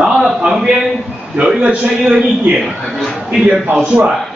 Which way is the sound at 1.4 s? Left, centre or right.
Centre.